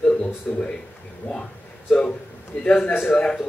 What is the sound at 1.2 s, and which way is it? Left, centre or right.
Speech, left.